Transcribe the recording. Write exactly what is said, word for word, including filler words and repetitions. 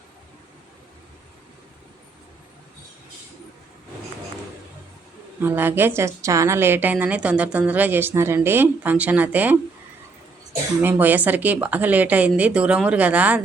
అలాగే చాలా లేట్ అయిందని తొందర తొందరగా చేసినారండి ఫంక్షన్ అయితే. మేము పోయేసరికి బాగా లేట్ అయింది, దూరం ఊరు కదా.